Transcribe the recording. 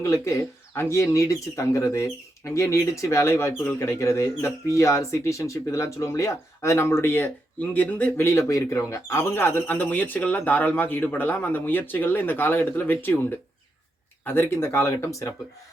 உங்களுக்கு அங்கேயே நீடிச்சு தங்குறது, அங்கேயே நீடிச்சு வேலை வாய்ப்புகள் கிடைக்கிறது, இந்த PR, citizenship இதெல்லாம் சொல்லுவோம் இல்லையா, அது நம்மளுடைய இங்கிருந்து வெளியில போயிருக்கிறவங்க அவங்க அந்த முயற்சிகள்லாம் தாராளமாக ஈடுபடலாம். அந்த முயற்சிகள்ல இந்த காலகட்டத்தில் வெற்றி உண்டு. அதற்கு இந்த காலகட்டம் சிறப்பு.